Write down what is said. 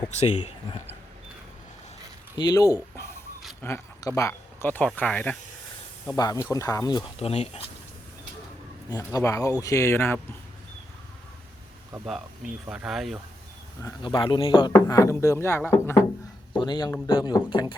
64นะฮะ ฮีโร่ นะฮะกระบะก็ถอดขายนะ กระบะมีคนถามอยู่ตัวนี้ เนี่ยกระบะก็โอเคอยู่นะครับ กระบะมีฝาท้ายอยู่ นะฮะกระบะรุ่นนี้ก็หาเดิมๆยากแล้วนะตัวนี้ยังเดิมๆอยู่แข็ง